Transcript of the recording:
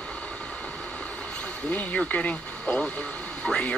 Like me, you're getting older, grayer.